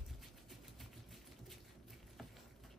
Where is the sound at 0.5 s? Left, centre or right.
Centre.